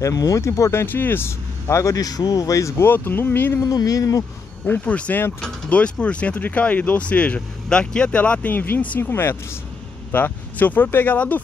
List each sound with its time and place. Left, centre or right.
0.0 s speech: left
0.8 s speech: left
2.8 s speech: left
3.7 s speech: left
4.6 s speech: left
9.1 s speech: left